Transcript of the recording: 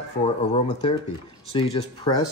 For aromatherapy. So you just press.